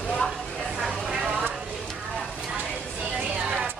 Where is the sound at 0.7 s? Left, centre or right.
Centre.